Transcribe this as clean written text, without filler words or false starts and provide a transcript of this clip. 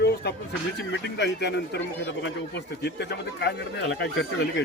व्यवस्थापन समितीची मीटिंग झाली, त्यानंतर मुख्याध्यापकांच्या उपस्थितीत त्याच्यामध्ये काय निर्णय झाला, काय चर्चा झाली काय?